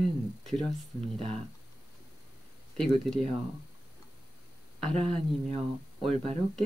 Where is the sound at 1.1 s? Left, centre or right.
Right.